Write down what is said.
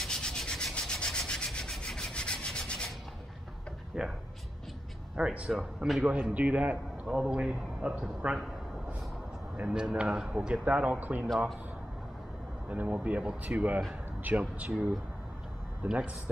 Yeah. All right, so I'm gonna go ahead and do that all the way up to the front, and then we'll get that all cleaned off, and then we'll be able to jump to the next step.